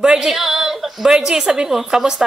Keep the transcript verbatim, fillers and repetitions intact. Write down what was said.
Virgie, Virgie, sabihin mo, kamusta?